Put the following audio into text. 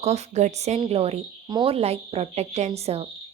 Of guts and glory, more like protect and serve.